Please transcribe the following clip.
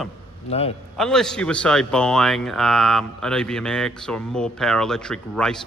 them. No. Unless you were, say, buying an EBMX or a more power electric race